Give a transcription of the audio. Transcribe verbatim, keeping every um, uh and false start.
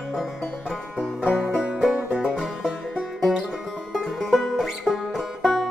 (no speech)